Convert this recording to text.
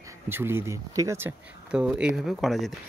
ঝুলিয়ে দিন, ঠিক আছে? তো এইভাবেও করা যেতে।